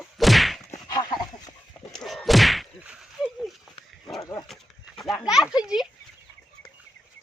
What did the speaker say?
ગાયબ થઈ ગઈ.